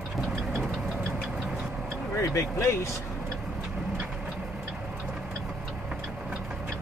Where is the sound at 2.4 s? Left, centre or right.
Left.